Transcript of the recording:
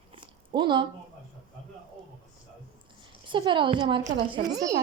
Uno. Bu sefer alacağım arkadaşlar. Bu sefer.